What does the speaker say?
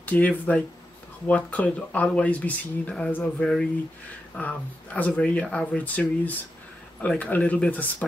Gave like what could otherwise be seen as a very average series like a little bit of spice.